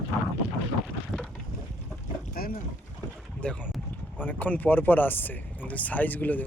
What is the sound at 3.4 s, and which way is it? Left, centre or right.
Speech, centre.